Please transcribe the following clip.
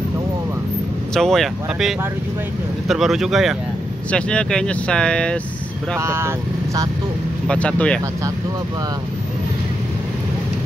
Cowok, Bang. Cowok ya, tapi terbaru juga itu. Terbaru juga ya? Size-nya kayaknya size berapa tuh? 41. 41 ya? 41 apa?